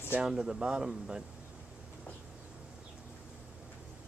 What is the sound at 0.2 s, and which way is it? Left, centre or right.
Speech, centre.